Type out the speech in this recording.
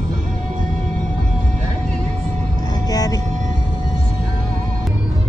I got it.